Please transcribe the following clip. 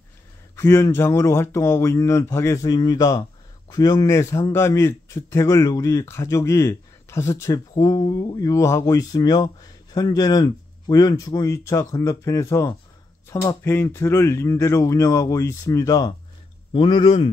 부위원장으로 활동하고 있는 박예수입니다. 구역 내 상가 및 주택을 우리 가족이 5채 보유하고 있으며 현재는 오현주공 2차 건너편에서 삼화페인트를 임대로 운영하고 있습니다. 오늘은